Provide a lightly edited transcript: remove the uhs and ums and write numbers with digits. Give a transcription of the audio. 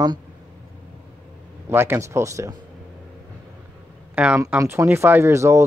Like I'm supposed to. I'm 25 years old.